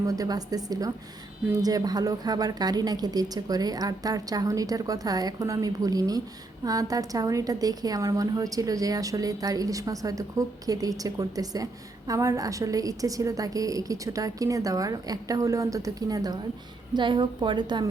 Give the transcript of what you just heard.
মধ্যে বাজতেছিল যে ভালো খাবার কারই না খেতে ইচ্ছে করে। আর তার চাহনিটার কথা এখনও আমি ভুলিনি। তার চাহনিটা দেখে আমার মনে হচ্ছিল যে আসলে তার ইলিশ মাছ হয়তো খুব খেতে ইচ্ছে করতেছে। আমার আসলে ইচ্ছে ছিল তাকে কিছুটা কিনে দেওয়ার, একটা হলেও অন্তত কিনে দেওয়ার। যাই হোক, পরে তো আমি।